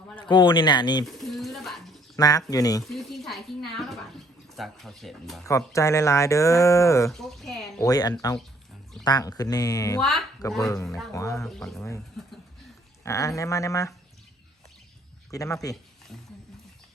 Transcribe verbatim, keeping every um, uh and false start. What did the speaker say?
กูนี่น่ะนี่ ถือระบาด นักอยู่นี่ ถือคิงขายคิงน้ำระบาด จากเขาเสร็จบ่ ขอบใจหลายๆเด้อ โป๊กแคน โอ้ยอันเอาตั้งขึ้นแน่ หัว กระเบิงนะกว่าก่อนเว้ยอ่ะแน่มาแน่มาพี่แน่มาพี่